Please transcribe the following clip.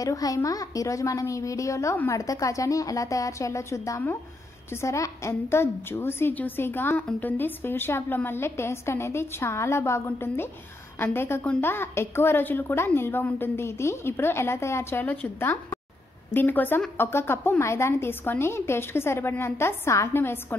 పేరు హైమా. ఈరోజు మనం ఈ వీడియోలో మడత కాజాని ఎలా తయారు చేయాలో చూద్దాము. చూసారా, ఎంతో జ్యూసీ జ్యూసీగా ఉంటుంది. స్వీట్ షాప్లో మళ్ళీ టేస్ట్ అనేది చాలా బాగుంటుంది. అంతేకాకుండా ఎక్కువ రోజులు కూడా నిల్వ ఉంటుంది ఇది. ఇప్పుడు ఎలా తయారు చేయాలో చూద్దాం. దీనికోసం ఒక కప్పు మైదాని తీసుకొని టేస్ట్కి సరిపడినంత సాల్ట్ని వేసుకుని.